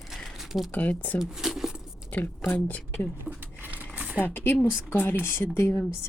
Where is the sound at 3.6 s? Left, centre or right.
Right.